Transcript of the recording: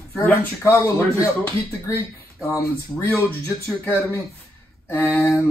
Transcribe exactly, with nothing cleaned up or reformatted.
If you're ever in Chicago, look me up, Pete the Greek. Um, it's Rio Jiu-Jitsu Academy, and.